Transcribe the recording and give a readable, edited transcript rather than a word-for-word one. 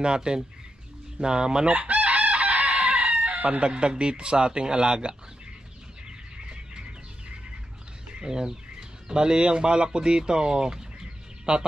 Natin na manok pandagdag dito sa ating alaga. Ayan. Bali, ang balak ko dito,